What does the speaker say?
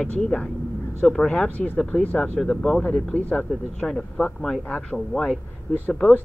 IT guy. So perhaps he's the police officer, the bald-headed police officer that's trying to fuck my actual wife, who's supposed